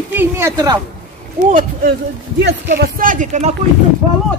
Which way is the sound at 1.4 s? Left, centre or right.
Right.